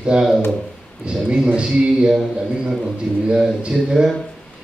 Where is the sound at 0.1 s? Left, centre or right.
Centre.